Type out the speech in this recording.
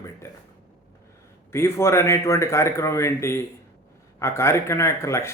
పెట్టారు. P4 అనేటువంటి కార్యక్రమం ఏంటి? ఆ కార్యక్రమం యొక్క లక్ష్యం.